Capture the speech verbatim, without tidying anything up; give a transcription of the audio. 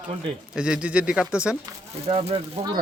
কোনটি? এই যে যেটি কাটতেছেন? এটা আপনার বগুড়া।